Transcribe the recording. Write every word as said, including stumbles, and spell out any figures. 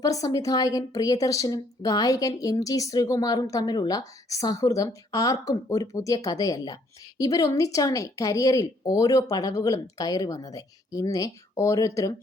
Super സംവിധായകൻ പ്രിയദർശനും ഗായകൻ M G ശ്രീകുമാറും തമ്മിലുള്ള സൗഹൃദം ആർക്കും ഒരു പുതിയ കഥയല്ല. ഇവരൊന്നിച്ചാണ് കരിയറിൽ ഓരോ പടവുകളും കയറി വന്നത്. ഇന്ന് ഓരോരുത്തരും.